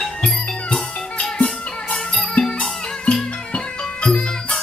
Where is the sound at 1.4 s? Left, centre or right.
Left.